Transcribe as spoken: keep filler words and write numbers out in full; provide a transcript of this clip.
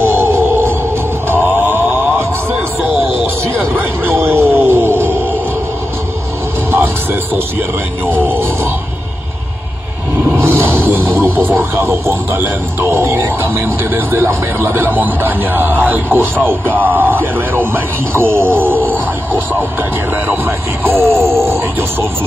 Acceso Sierreño. Acceso Sierreño. Un grupo forjado con talento, directamente desde la perla de la montaña, Alcozauca, Guerrero, México. Alcozauca, Guerrero, México. Ellos son sus